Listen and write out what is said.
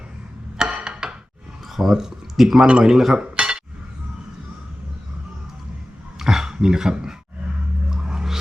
ขอติดมันหน่อยนึงนะครับ อ่ะนี่นะครับ